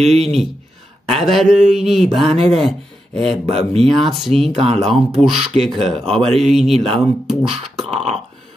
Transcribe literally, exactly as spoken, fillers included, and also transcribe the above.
Ավարոյնի բաները միացրինք լամպուշկեքը, ավարոյնի լամպուշկա։